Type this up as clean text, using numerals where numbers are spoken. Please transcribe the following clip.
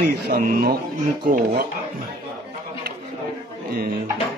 さんの向こうは、